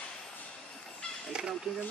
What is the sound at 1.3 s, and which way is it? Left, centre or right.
Speech, right.